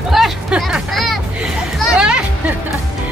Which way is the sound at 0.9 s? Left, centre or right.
Centre.